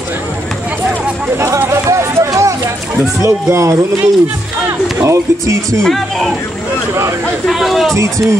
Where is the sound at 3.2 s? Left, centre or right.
Right.